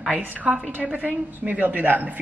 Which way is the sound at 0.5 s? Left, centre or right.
Right.